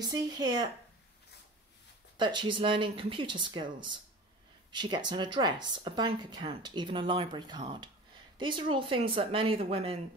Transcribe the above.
You see here that she's learning computer skills. She gets an address, a bank account, even a library card. These are all things that many of the women